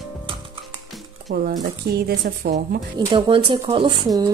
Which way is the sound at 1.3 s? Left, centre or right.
Right.